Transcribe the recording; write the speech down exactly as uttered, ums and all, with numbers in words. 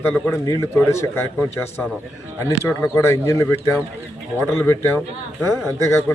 కూడా నీళ్లు తోడేసే కార్యక్రమం చేస్తాను. అన్ని చోట్ల కూడా ఇంజిన్లు పెట్టాం, మోటార్లు పెట్టాం. ఆ, అంతేకాకుండా.